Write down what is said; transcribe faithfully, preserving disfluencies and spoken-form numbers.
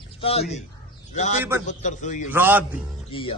ताज़ी रात दी पुत्तर सूई। रात दी। जी।